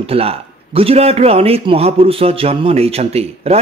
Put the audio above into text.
ଥିଲା। ଗୁଜୁରାଟରେ ଅନେକ ମହାପୁରୁଷ ଜନ୍ମ ନେଇଛନ୍ତି।